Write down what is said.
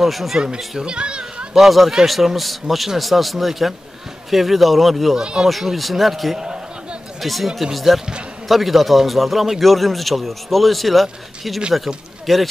Şunu söylemek istiyorum. Bazı arkadaşlarımız maçın esnasındayken fevri davranabiliyorlar. Ama şunu bilsinler ki kesinlikle bizler tabii ki de hatalarımız vardır ama gördüğümüzü çalıyoruz. Dolayısıyla hiçbir takım gerek